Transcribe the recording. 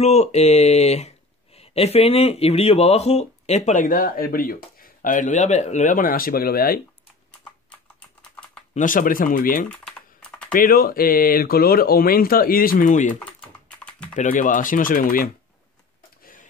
FN y brillo para abajo es para quitar el brillo. A ver, lo voy a poner así para que lo veáis. No se aprecia muy bien, pero el color aumenta y disminuye. Pero que va, así no se ve muy bien.